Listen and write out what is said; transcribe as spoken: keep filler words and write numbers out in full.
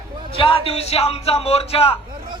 ज्या दिवशी आमचा मोर्चा.